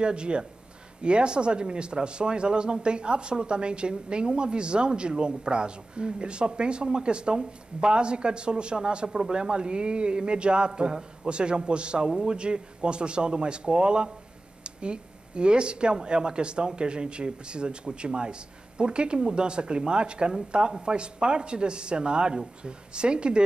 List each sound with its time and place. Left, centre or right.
0.0 s speech: right